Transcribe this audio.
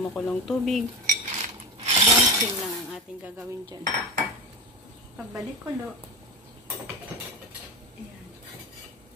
Kumukulong tubig. Blanching lang ang ating gagawin dyan. Pagbalik kulo. Ayan.